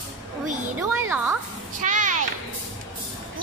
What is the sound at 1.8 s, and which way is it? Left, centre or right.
Speech, right.